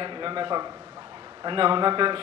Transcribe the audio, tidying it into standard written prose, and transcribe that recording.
أن هناك.